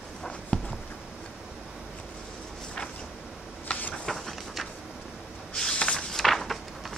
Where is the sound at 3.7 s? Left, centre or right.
Left.